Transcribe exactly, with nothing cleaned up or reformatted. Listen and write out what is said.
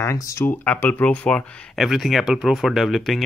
Thanks to Apple Pro for Everything Apple Pro for developing.